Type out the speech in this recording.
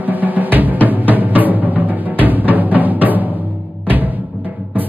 (no speech)